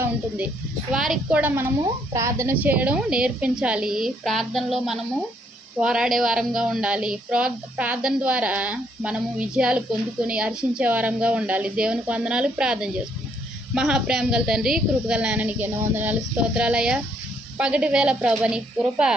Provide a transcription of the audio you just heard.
ఉంటుంది. వారికి కూడా మనము ప్రార్థన చేయడం నేర్పించాలి. ప్రార్థనలో మనము పోరాడే వారంగా ఉండాలి. ప్రార్థన ద్వారా మనము విజయాలు పొందుకొని హర్షించే వారంగా ఉండాలి. దేవునికి వందనాలు. ప్రార్థన చేసుకున్నాం. మహాప్రేమ గల తండ్రి, కృపగల నాయన, నీకు ఎన్నో వందనాలు, స్తోత్రాలయ్యా. పగటి వేళ ప్రభ నీ కృప.